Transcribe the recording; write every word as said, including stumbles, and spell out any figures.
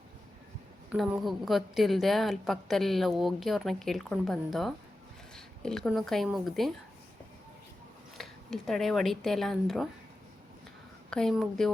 ನಮ್ಗೆ ಗೊತ್ತಿಲ್ಲದೆ ಅಲ್ಲಿ ಪಕ್ಕದಲ್ಲೆಲ್ಲ ಹೋಗಿ ಅವ್ರನ್ನ ಕೇಳ್ಕೊಂಡು ಬಂದು. ಇಲ್ಗೂ ಕೈ ಮುಗ್ದು, ಇಲ್ಲಿ ತಡೆ ಹೊಡಿತಾ ಇಲ್ಲ ಅಂದರು. ಕೈ ಮುಗ್ದು.